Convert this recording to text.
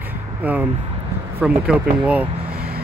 from the coping wall.